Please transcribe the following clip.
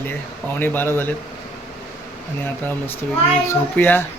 11:45 झालेत आणि आता मस्तपैकी झोपूया.